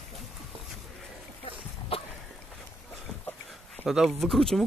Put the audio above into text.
Тогда выкрутим.